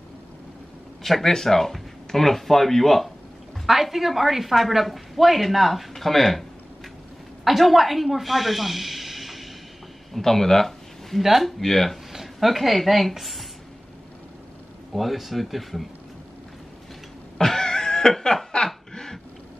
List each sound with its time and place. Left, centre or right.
1.0 s speech: centre
3.6 s a woman's voice: centre
7.4 s speech: centre
10.1 s speech: centre
12.1 s a sound: centre
12.4 s a woman's voice: centre
13.2 s a sound: centre
14.9 s a woman's voice: centre
17.4 s a sound: centre